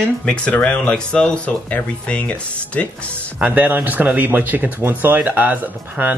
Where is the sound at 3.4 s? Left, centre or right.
Right.